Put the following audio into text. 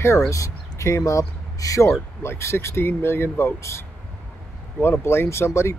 Harris came up short, like 16 million votes. You want to blame somebody?